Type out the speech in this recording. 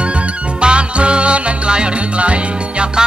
บ้านเธอนั้นไกลหรือไกลอยาก